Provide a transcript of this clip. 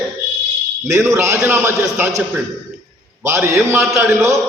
నేను రాజీనామా చేస్తా అని చెప్పిండు. వారు ఏం మాట్లాడిలో.